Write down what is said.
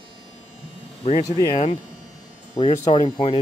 Bring it to the end where your starting point